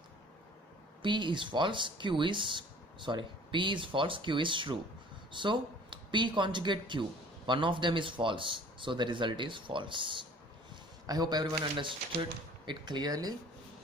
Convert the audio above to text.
P is false, Q is, sorry, P is false, Q is true. So P conjugate Q, one of them is false, so the result is false. I hope everyone understood it clearly.